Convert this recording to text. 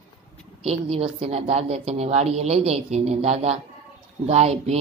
એક દિવસ તેના દાદા તેને વાડીએ લઈ જાય છે અને દાદા ગાય, ભેંસ.